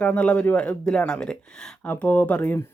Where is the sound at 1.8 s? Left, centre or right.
Left.